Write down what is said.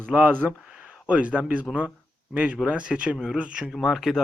Lazım. O yüzden biz bunu mecburen seçemiyoruz. Çünkü markete